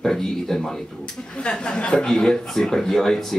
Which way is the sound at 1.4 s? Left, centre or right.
Left.